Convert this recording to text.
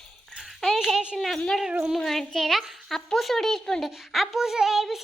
അതിനുശേഷം നമ്മുടെ റൂം കാണിച്ചു തരാം. അപ്പൂസ് ഇവിടെ ഇരിപ്പുണ്ട്. അപ്പൂസ് ABC.